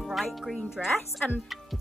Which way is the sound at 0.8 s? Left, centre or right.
Centre.